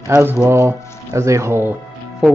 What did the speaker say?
as well as a hole for